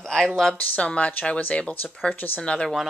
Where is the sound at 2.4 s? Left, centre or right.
Left.